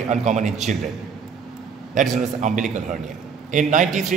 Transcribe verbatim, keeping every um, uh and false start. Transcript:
Uncommon in children. That is known as umbilical hernia. In ninety-three